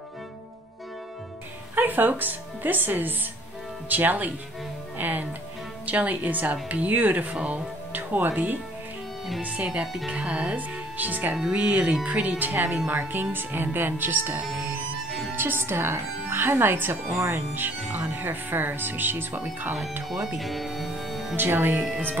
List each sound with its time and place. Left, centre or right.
1.8 s speech: right
13.1 s speech: right
15.0 s music: centre
15.3 s speech: right
20.3 s speech: centre
21.4 s speech: right